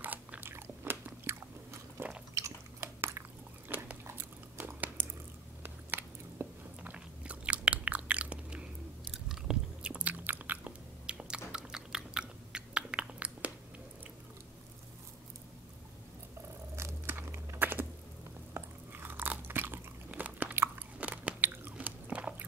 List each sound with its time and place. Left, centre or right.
0.0 s biting: right
2.3 s chewing: right
3.6 s biting: right
16.7 s biting: right
20.1 s chewing: right
21.0 s biting: right